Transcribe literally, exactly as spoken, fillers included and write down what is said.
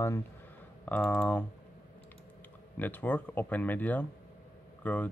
Um, network, open media, go.